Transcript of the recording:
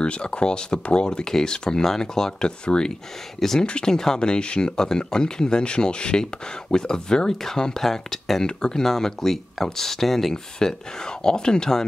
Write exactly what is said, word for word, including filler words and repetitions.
Across the broad of the case from nine o'clock to three is an interesting combination of an unconventional shape with a very compact and ergonomically outstanding fit. Oftentimes